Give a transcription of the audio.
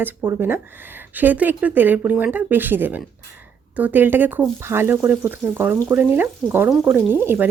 পড়বে না, সেহেতু একটু তেলের পরিমাণটা বেশি দেবেন। তো তেলটাকে খুব ভালো করে প্রথমে গরম করে নিলাম। গরম করে নিয়ে এবারে